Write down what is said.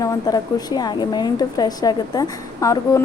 ಒಂಥರ ಖುಷಿ, ಹಾಗೆ ಮೈಂಡು ಫ್ರೆಶ್ ಆಗುತ್ತೆ ಅವ್ರಿಗೂ.